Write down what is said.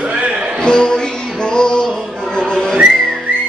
कोई हो।